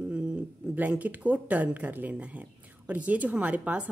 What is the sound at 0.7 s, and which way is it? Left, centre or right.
A woman's voice, right.